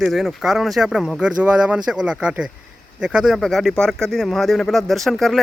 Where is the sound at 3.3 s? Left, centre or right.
Centre.